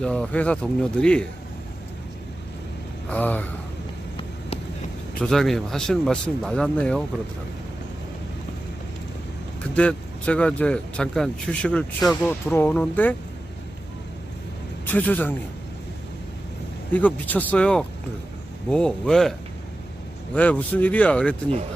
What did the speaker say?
회사 동료들이 아, 조장님 하시는 말씀이 맞았네요 그러더라고요. 근데 제가 이제 잠깐 휴식을 취하고 들어오는데 최 조장님 이거 미쳤어요. 뭐 왜? 왜 무슨 일이야? 그랬더니.